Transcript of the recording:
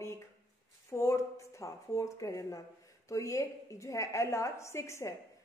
Fourth था, fourth cranial nerve. तो ये जो है LR6 है।